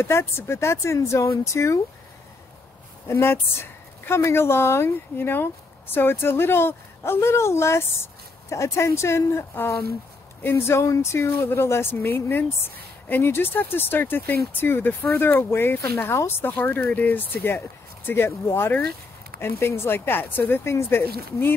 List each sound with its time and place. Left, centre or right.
0.0 s a woman's voice: left
3.1 s a woman's voice: left
16.5 s a woman's voice: left